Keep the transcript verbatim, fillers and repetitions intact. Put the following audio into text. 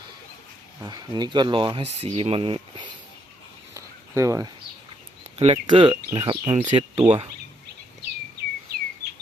อ่ะอันนี้ก็รอให้สีมัน เรียกว่า แลกเกอร์นะครับมันเซ็ตตัว